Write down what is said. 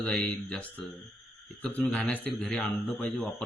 जाईल जास्त. एकतर तुम्ही घाण्याचं तेल घरी आणलं पाहिजे, वापर.